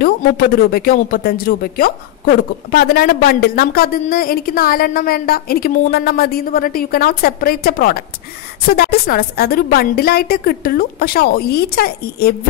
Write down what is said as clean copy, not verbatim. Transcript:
30 രൂപയ്ക്കോ 35 രൂപയ്ക്കോ കൊടുക്കും. അപ്പൊ അതിനാണ് ബണ്ടിൽ. നമുക്ക് അതിന്ന് എനിക്ക് നാലെണ്ണം വേണ്ട, എനിക്ക് മൂന്നെണ്ണം മതി എന്ന് പറഞ്ഞിട്ട് you cannot separate a product. So that is not, അതൊരു ബണ്ടിലായിട്ട് കിട്ടുള്ളൂ. പക്ഷെ ഈച്ച് എവ്രി